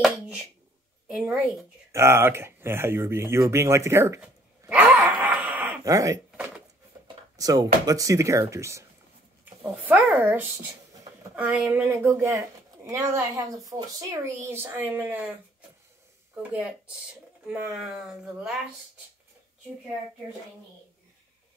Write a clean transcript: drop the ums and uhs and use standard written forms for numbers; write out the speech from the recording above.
Rage in Rage. Ah, okay. Yeah, you were being like the character. All right. So let's see the characters. Well, first, I am gonna go get, now that I have the full series, I am gonna go get the last two characters I need.